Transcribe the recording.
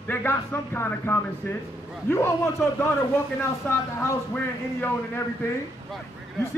That got some kind of common sense. You won't want your daughter walking outside the house wearing any old and everything. Right. You see?